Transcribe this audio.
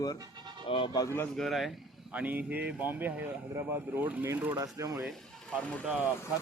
बाजूलाच घर आहे आणि हे Bombay Hyderabad road main road असल्यामुळे फार मोठा अपघात.